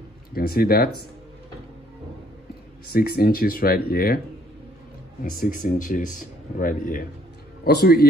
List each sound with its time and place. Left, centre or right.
0.3 s speech: left
2.9 s speech: left
5.4 s speech: left